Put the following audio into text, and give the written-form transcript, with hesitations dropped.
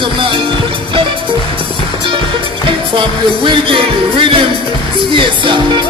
Man from the Wicked Rhythm Spacer.